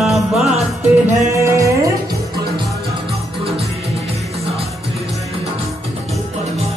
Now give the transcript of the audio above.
बात है।